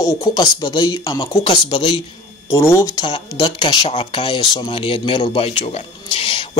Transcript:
Uu ku qasbaday ama ku kasbaday quluubta dadka shacabka ee Soomaaliyeed meel walba ay joogaan.